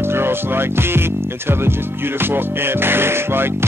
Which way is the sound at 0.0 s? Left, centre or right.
Right.